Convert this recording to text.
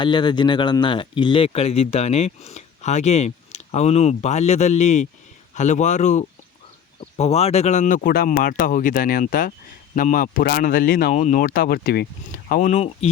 ಬಾಲ್ಯದ ದಿನಗಳನ್ನು ಇಲ್ಲೇ ಕಳೆದಿದ್ದಾನೆ. ಹಾಗೆ ಅವನು ಬಾಲ್ಯದಲ್ಲಿ ಹಲವಾರು ಪವಾಡಗಳನ್ನು ಕೂಡ ಮಾಡ್ತಾ ಹೋಗಿದ್ದಾನೆ ಅಂತ ನಮ್ಮ ಪುರಾಣದಲ್ಲಿ ನಾವು ನೋಡ್ತಾ ಬರ್ತೀವಿ. ಅವನು.